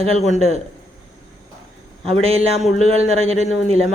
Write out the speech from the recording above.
കൊണ്ട്. അവിടെയെല്ലാം മുള്ളുകൾ നിറഞ്ഞിരുന്നു. നിലം.